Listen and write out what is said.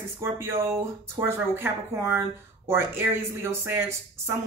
Scorpio, Taurus, Virgo, Capricorn, or Aries, Leo, Sag, someone.